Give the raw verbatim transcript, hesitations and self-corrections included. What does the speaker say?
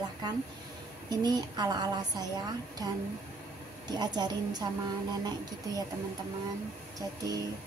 Silahkan, ini ala-ala saya dan diajarin sama nenek gitu ya teman-teman. Jadi.